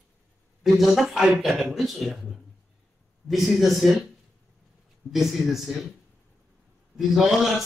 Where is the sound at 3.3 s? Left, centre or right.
Centre.